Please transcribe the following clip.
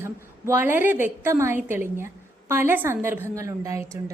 വളരെ വ്യക്തമായി തെളിഞ്ഞ പല സന്ദർഭങ്ങളുണ്ടായിട്ടുണ്ട്.